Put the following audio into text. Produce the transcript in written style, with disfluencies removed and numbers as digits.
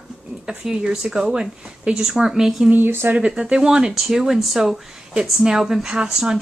A few years ago, and they just weren't making the use out of it that they wanted to, and so it's now been passed on.